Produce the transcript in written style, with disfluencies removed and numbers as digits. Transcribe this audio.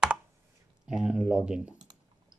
and login.